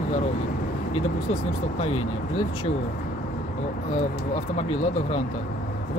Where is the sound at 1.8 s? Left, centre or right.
Left.